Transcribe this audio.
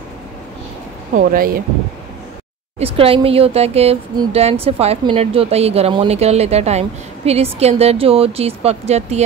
हो रहा है ये। इस कढ़ाई में ये होता है कि 10 से 5 मिनट जो होता है ये गर्म होने के लिए लेता है टाइम। फिर इसके अंदर जो चीज़ पक जाती है।